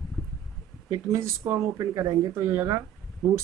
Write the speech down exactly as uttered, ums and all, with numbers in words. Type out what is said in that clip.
It means इसको हम open करेंगे तो ये हो जाएगा रूट।